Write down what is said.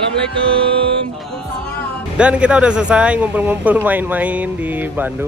Assalamualaikum. Dan kita udah selesai ngumpul-ngumpul main-main di Bandung.